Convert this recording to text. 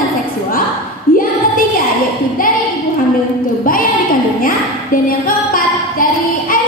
Seksual. Yang ketiga yaitu dari ibu hamil ke bayi yang dikandungnya. Dan yang keempat dari air.